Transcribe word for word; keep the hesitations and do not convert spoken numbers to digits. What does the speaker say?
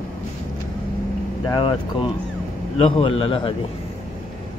دعواتكم له ولا لها دي.